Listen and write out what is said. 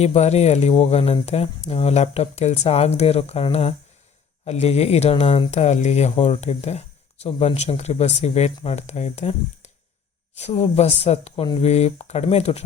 ಈ ಬಾರಿ ಅಲ್ಲಿ ಹೋಗೋಣಂತೆ. ಲ್ಯಾಪ್ಟಾಪ್ ಕೆಲಸ ಆಗದೇ ಇರೋ ಕಾರಣ ಅಲ್ಲಿಗೆ ಇರೋಣ ಅಂತ ಅಲ್ಲಿಗೆ ಹೊರಟಿದ್ದೆ. ಸೊ ಬನಶಂಕರಿ ಬಸ್ಸಿಗೆ ವೇಟ್ ಮಾಡ್ತಾಯಿದ್ದೆ. So bus ಹತ್ಕೊಂಡ್ವಿ. ಕಡಿಮೆ ಇತ್ತು.